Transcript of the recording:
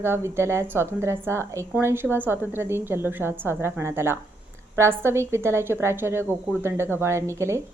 विद्यालयात स्वातंत्र्याचा 79वा स्वातंत्र्य दिन जल्लोषात साजरा करण्यात आला. प्रास्ताविक विद्यालयाचे प्राचार्य गोकुळ दंडगव्हाळ यांनी केले.